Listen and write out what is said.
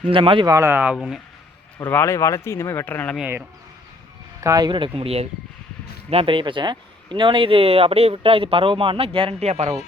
இந்த மாதிரி வாழை ஆகுங்க. ஒரு வாழையை வளர்த்தி இந்த மாதிரி வெட்டுற நிலைமை ஆயிரும். காய் கூட எடுக்க முடியாது. இதுதான் பெரிய பிரச்சனை. இன்னொன்று, இது அப்படியே விட்டால் இது பரவுமான்னா கேரண்டியாக பரவும்.